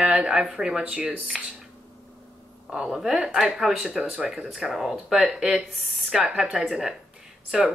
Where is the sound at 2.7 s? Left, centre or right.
Centre.